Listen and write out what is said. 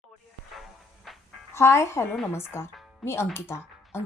हाय, hello, नमस्कार. मी अंकिता.